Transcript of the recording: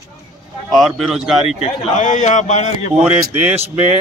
और बेरोजगारी के खिलाफ पूरे देश में।